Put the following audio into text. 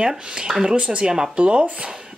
En ruso se llama plov.